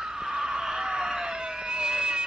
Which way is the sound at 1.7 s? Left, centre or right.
Right.